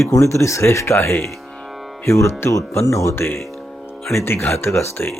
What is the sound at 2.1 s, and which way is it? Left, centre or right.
Speech, left.